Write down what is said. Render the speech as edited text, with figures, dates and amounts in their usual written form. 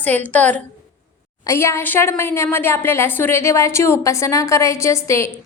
असेल तर या आषाढ महिन्यामध्ये आपल्याला सूर्यदेवाची उपासना करायची असते.